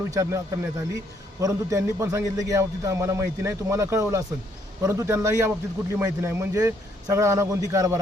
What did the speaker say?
विचारणा करण्यात आली, परंतु त्यांनी पण सांगितले की याबाबतीत आम्हाला माहिती नाही, तुम्हाला कळवलं असेल, परंतु त्यांनाही याबाबतीत कुठली माहिती नाही. म्हणजे सगळा अनागोंदी कारभार.